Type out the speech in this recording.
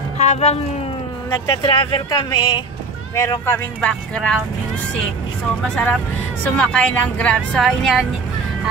Habang nagta-travel kami, meron kaming background music. So, masarap sumakay ng Grab. So,